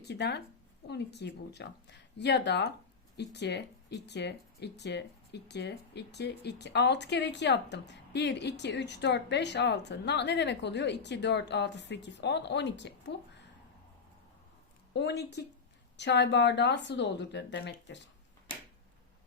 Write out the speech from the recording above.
2'den 12'yi bulacağım. Ya da 2, 2, 2, 2, 2, 2. 6 kere 2 yaptım. 1, 2, 3, 4, 5, 6. Ne demek oluyor? 2, 4, 6, 8, 10, 12. Bu 12 çay bardağı su doldur demektir.